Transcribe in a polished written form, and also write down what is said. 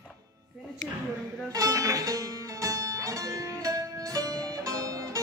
Seni çekiyorum biraz.